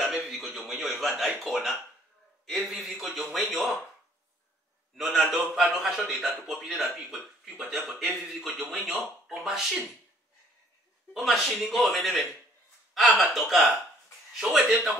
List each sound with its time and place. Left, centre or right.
0.0 s music: centre
2.4 s a man's voice: centre
4.9 s a man's voice: centre
11.1 s a man's voice: centre